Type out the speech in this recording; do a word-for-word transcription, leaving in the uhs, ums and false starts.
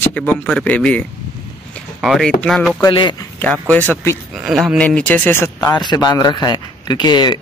के बम्पर पे भी है। और इतना लोकल है कि आपको ये सब हमने नीचे से सब तार से बांध रखा है, क्योंकि।